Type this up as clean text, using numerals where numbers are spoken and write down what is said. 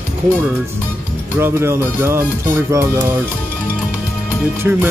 Quarters, drop it down a dime, $25. Get 2 minutes.